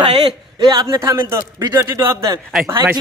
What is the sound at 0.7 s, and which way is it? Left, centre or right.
Speech, right.